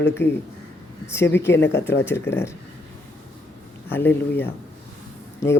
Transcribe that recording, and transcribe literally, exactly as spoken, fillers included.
உங்களுக்கு செபிக்க என்ன கர்த்தர் வச்சிருக்கிறார். அல்லேலூயா. நீங்கள்.